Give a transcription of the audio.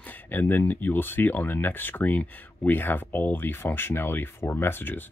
And then you will see on the next screen, we have all the functionality for messages.